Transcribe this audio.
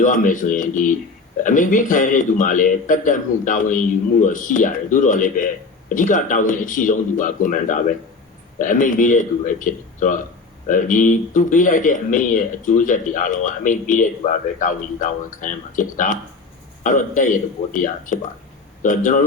ပြောရမယ်ဆိုရင်ဒီအမိန့်ပေးခံရတဲ့သူမှာလည်းပတ်သက်မှုတာဝန်ယူမှုတော့ရှိရတယ်။သို့တော်လည်းပဲအဓိကတာဝန်အရှိဆုံးသူကကွန်မန်ဒါပဲ၊အမိန့်ပေးတဲ့သူပဲဖြစ်တယ်။ဆိုတော့ဒီသူပေးလိုက်တဲ့အမိန့်ရဲ့အကျိုးဆက်တွေအားလုံးကအမိန့်ပေးတဲ့သူကပဲတာဝန်ယူတာဝန်ခံရမှာဖြစ်တယ်။ဒါအဲ့တော့တပ်ရဲ့သဘောတရားဖြစ်ပါတယ်။ဆိုတော့ကျွန်တော်